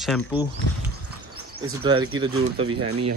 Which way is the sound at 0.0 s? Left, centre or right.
Centre.